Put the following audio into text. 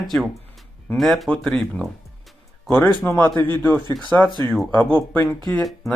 Не потрібно. Корисно мати відеофіксацію або пеньки на